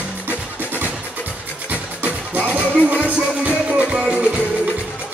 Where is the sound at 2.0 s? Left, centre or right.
Right.